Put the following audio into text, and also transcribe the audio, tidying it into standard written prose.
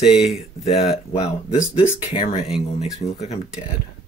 Say that, wow, this camera angle makes me look like I'm dead.